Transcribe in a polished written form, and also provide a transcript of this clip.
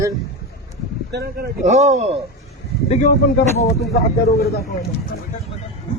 हो, डिगी ओपन करा बाबा, तुमचा हत्यार वगैरे दाखवा.